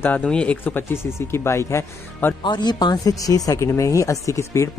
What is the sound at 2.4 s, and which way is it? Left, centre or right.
Speech, left.